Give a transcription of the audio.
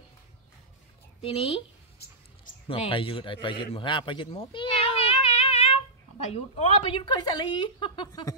ទីនេះ នោះไปយឺតហើយ ไปយឺតមកហា ไปយឺតមក ប្រយុទ្ធអូប្រយុទ្ធឃើញសាលី។